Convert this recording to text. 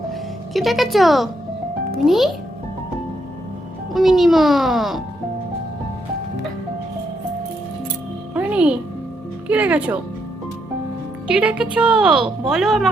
কি দেখেছো মিনি? ও minima, mini কি দেখেছো? কি দেখেছো বলো।